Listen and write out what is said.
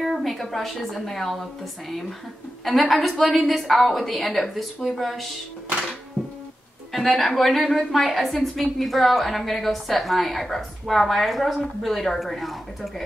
Makeup brushes and they all look the same. And then I'm just blending this out with the end of this spoolie brush. And then I'm going in with my Essence Sminkme Brow and I'm gonna go set my eyebrows. Wow, my eyebrows look really dark right now. It's okay.